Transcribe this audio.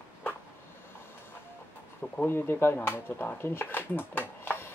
ちょっとこういうでかいのはね、ちょっと開けにくいので。